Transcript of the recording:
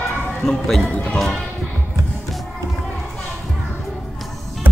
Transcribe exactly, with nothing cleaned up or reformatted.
ភ្នំពេញឧទាហរណ៍។